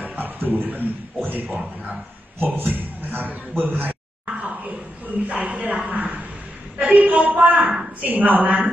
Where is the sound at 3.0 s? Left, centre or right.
Right.